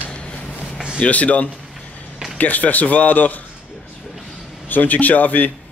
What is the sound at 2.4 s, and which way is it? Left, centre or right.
Speech, left.